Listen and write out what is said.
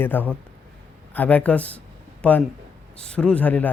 देत आहोत. अबॅकस पण सुरू झालेला.